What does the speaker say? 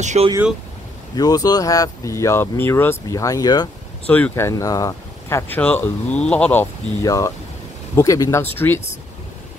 Show you, you also have the mirrors behind here, so you can capture a lot of the Bukit Bintang streets.